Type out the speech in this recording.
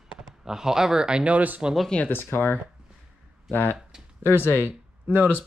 However, I noticed when looking at this car that there's a noticeable